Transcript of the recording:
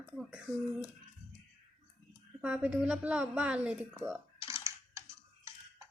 ก็คือ พาไปดูรอบๆบ้านเลยดีกว่า